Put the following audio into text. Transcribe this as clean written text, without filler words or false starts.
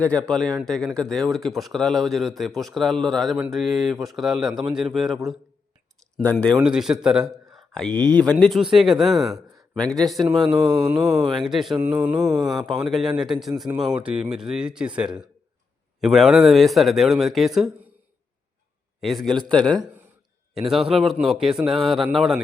చెప్పాలి అంటే కనుక దేవుడికి పుష్కరాలు అవి జరుగుతాయి. పుష్కరాల్లో రాజమండ్రి పుష్కరాల్లో ఎంతమంది చనిపోయారు అప్పుడు? దాన్ని దేవుణ్ణి దృష్టిస్తారా? ఇవన్నీ చూసే కదా వెంకటేష్ సినిమాను వెంకటేష్ను పవన్ కళ్యాణ్ నటించిన సినిమా ఒకటి మీరు రిలీజ్ చేశారు. ఇప్పుడు ఎవరైనా వేస్తాడా దేవుడి మీద కేసు? వేసి గెలుస్తాడా? ఎన్ని సంవత్సరాలు పడుతుంది ఒక కేసు రన్ అవ్వడానికి?